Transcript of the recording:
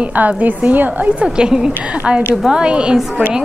This year, it's okay. I Dubai in spring.